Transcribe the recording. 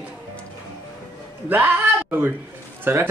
¡Ah! Uy.